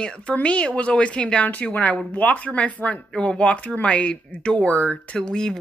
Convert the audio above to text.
For me, it was always came down to when I would walk through my front or walk through my door to leave.